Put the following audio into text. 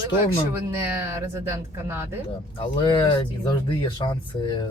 Якщо ви не резидент Канади. Да. Але Постійно. завжди є шанси.